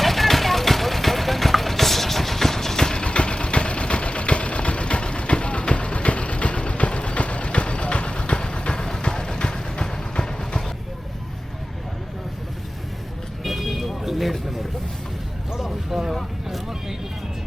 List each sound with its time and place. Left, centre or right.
0.0 s vehicle: centre
3.0 s vehicle: left
13.4 s vehicle: centre
15.5 s vehicle: centre
16.5 s vehicle: centre